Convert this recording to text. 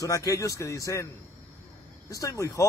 Son aquellos que dicen, estoy muy joven.